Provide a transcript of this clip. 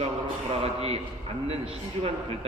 돌아가지 않는 신중한 결단.